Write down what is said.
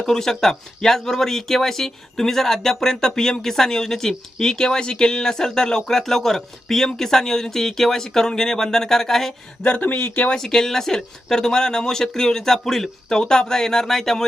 करू शकता. याचबरोबर eKYC, तुम्ही जर अद्यापर्यंत PM किसान योजनेची eKYC केलेली नसेल तर लवकरात लवकर PM किसान योजनेची eKYC करून घेणे बंधनकारक आहे. जर तुम्ही eKYC केली नसेल तर तुम्हाला नमो शेतकरी योजनेचा पुढील चौथा हप्ता येणार नाही. त्यामुळे.